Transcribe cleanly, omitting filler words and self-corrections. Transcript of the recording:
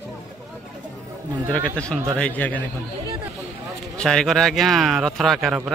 ମନ୍ଦିର କେତେ ସୁନ୍ଦର ହେଇଛି ଆଜ୍ଞା, ଦେଖନ୍ତୁ। ଚାରିକରେ ଆଜ୍ଞା ରଥର ଆକାର ପୁରା।